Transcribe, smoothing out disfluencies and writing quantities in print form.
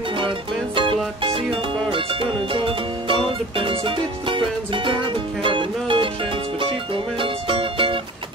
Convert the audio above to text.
Advance the plot to see how far it's gonna go. All depends, so ditch the friends and grab a cab. Another chance for cheap romance.